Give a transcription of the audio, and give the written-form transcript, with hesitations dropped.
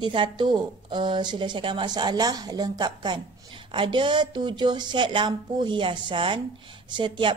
Satu, selesaikan masalah, lengkapkan. Ada 7 set lampu hiasan. Setiap